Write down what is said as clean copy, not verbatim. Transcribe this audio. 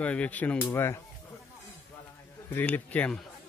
Eviction ong·gipa relief camp.